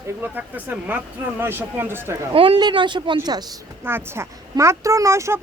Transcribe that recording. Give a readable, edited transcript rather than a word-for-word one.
এগুলো থাকতেছে মাত্র 950 টাকা। অনলি 950। আচ্ছা, মাত্র 900।